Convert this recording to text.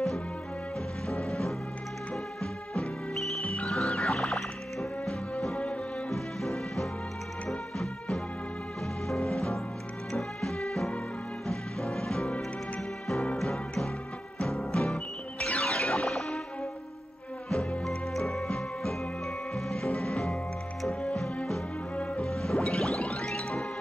(no speech)